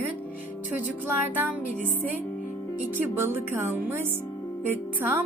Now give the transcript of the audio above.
Çocuklardan birisi iki balık almış ve tam